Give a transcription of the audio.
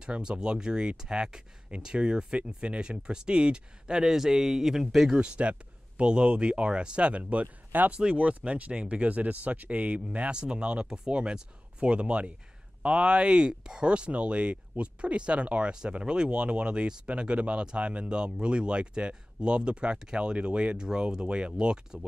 Terms of luxury, tech, interior fit and finish, and prestige, that is a even bigger step below the RS7, but absolutely worth mentioning because it is such a massive amount of performance for the money. I personally was pretty set on RS7. I really wanted one of these, spent a good amount of time in them, really liked it, loved the practicality, the way it drove, the way it looked, the